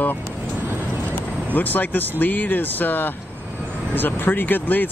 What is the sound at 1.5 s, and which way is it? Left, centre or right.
Speech, left.